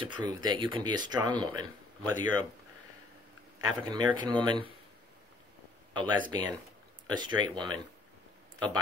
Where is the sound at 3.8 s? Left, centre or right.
Centre.